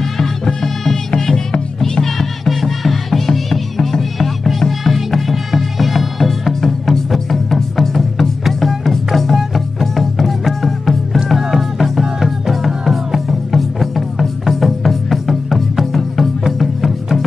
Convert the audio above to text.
(no speech)